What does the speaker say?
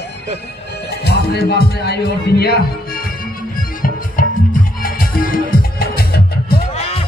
ᱵᱟᱯ ᱨᱮ, ᱵᱟᱯ ᱨᱮ, ᱟᱭᱳ ᱦᱚᱲ ᱛᱤᱧ ᱭᱟ᱾